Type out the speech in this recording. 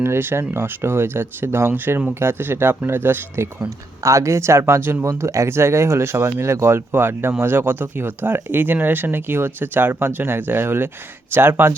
Generation নষ্ট হয়ে যাচ্ছে, ধ্বংসের মুখে আছে, সেটা আপনারা জাস্ট দেখুন। আগে চার পাঁচজন বন্ধু এক জায়গায় হলে সবাই মিলে গল্প, আড্ডা, মজা কত কী হতো। আর এই জেনারেশনে কী হচ্ছে, চার পাঁচজন এক জায়গায় হলে চার পাঁচ।